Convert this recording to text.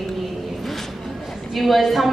You would tell me.